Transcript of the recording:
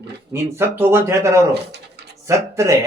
ನೀನ್ ಸತ್ತು ಹೋಗು ಅಂತ ಹೇಳ್ತಾರೆ ಅವರು. ಸತ್ರೆ.